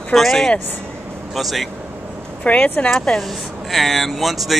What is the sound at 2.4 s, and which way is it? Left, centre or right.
Speech, left.